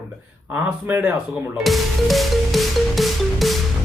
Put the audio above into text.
ആസ്മയുടെ അസുഖമുള്ളവർ.